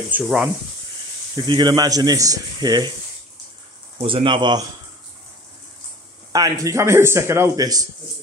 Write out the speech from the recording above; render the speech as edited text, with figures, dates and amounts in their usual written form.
To run. If you can imagine, this here was another. And can you come here a second? Hold this.